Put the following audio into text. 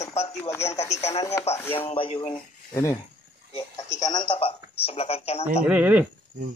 Tepat di bagian kaki kanannya, Pak, yang baju ini. Ini. Ya, kaki kanan tak, Pak? Sebelah kaki kanan tak? Ini.